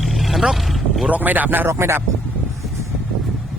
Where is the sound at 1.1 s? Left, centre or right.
Right.